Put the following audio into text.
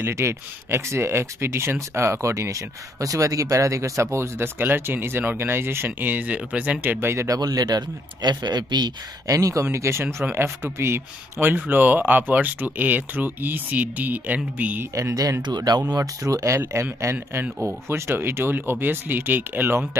Facilitate expeditions coordination. उसके बाद देखिए para देखकर, suppose the scalar chain is an organization is presented by the double letter F P. Any communication from F to P will flow upwards to A through E, C, D and B and then to downwards through L, M, N and O. Full stop. It will obviously take a long time.